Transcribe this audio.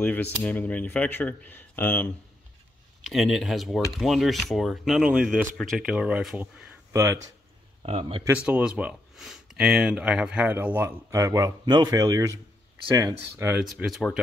Believe it's the name of the manufacturer. And it has worked wonders for not only this particular rifle, but my pistol as well. And I have had a lot, well, no failures since. It's worked